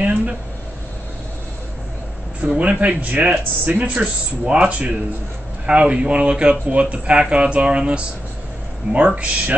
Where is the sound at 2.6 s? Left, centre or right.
Right.